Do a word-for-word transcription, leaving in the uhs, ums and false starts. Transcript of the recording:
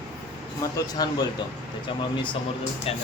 मग तो छान बोलतो, त्याच्यामुळे मी समोर कॅमेरा.